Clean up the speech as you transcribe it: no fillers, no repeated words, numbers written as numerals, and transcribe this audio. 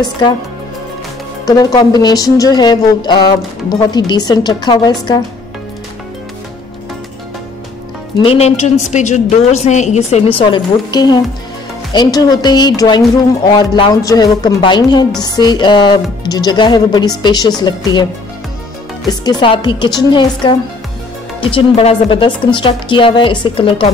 इसका colour combination जो है वो बहुत ही डिसेंट रखा हुआ है इसका। मेन एंट्रेंस पे जो डोर्स हैं ये semi solid would के हैं। एंटर होते ही ड्राइंग रूम और लाउंज जो है वो कंबाइन है, जिससे जो जगह है वो बड़ी स्पेशियस लगती है। इसके साथ ही किचन है। इसका किचन बड़ा ज़बरदस्त कंस्ट्रक्ट किया हुआ है। इसे कलर।